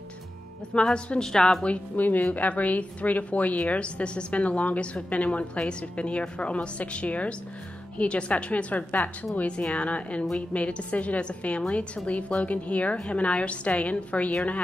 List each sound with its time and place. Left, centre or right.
0.9 s a woman's voice: centre
2.0 s a woman's voice: left